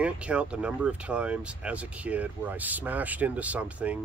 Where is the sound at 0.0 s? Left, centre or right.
Centre.